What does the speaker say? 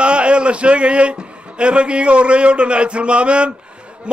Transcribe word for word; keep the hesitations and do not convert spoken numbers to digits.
Ee la sheegayey ee raggii iga horreeyey o dhan ay tilmaameen.